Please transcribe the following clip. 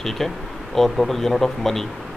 ठीक है, और total unit of money.